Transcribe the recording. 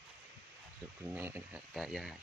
ดูคุณแม่นะฮะตายาย